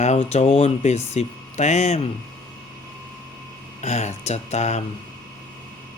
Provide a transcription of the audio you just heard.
าวโจนส์ปิด 10 แต้ม อาจจะตาม